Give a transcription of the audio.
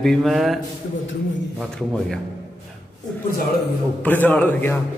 अभी मैं बाथरूम हो गया, ऊपर झाड़ हो गया, ऊपर झाड़ हो गया।